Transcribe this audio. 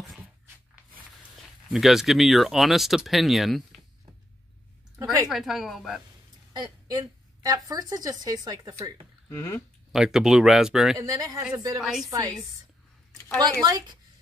You guys give me your honest opinion. It burns my tongue a little bit. At first, it just tastes like the fruit. Like the blue raspberry. And then it has a bit of a spice. But like